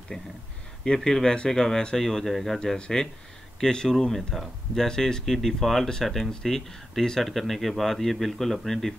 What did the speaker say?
हैं। ये फिर वैसे का वैसा ही हो जाएगा जैसे कि शुरू में था, जैसे इसकी डिफ़ॉल्ट सेटिंग्स थी। रीसेट करने के बाद ये बिल्कुल अपनी।